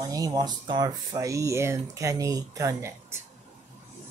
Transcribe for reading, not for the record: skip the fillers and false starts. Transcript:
Roscoe Fry and Kenny Garnett.